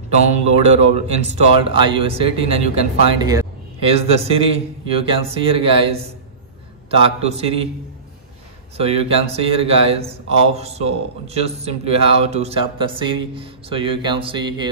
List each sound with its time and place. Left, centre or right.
0.1 s a sound: centre
1.2 s speech: centre
8.7 s speech: centre